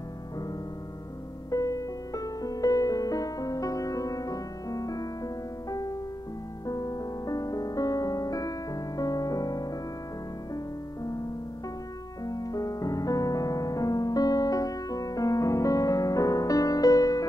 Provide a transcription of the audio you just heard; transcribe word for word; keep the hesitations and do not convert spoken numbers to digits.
(no speech)